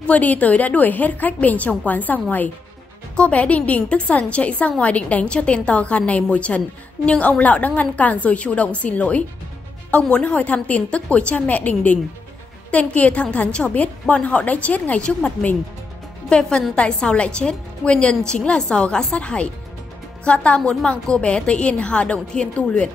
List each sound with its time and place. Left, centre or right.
0.0 s a woman's voice: left